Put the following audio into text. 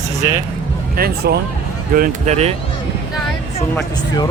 Size en son görüntüleri sunmak istiyorum.